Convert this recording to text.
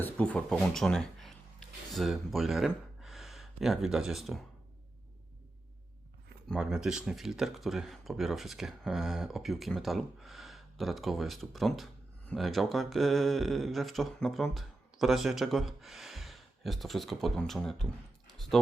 Jest bufor połączony z bojlerem. Jak widać, jest tu magnetyczny filtr, który pobiera wszystkie opiłki metalu. Dodatkowo jest tu prąd, grzałka grzewczo na prąd, w razie czego. Jest to wszystko podłączone tu z dołu.